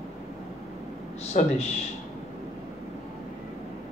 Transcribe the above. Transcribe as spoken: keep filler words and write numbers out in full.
સદિશ.